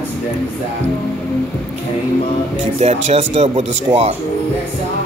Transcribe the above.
Keep that chest up with the squat.